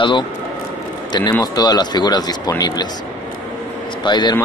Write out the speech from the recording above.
Tenemos todas las figuras disponibles. Spider-Man.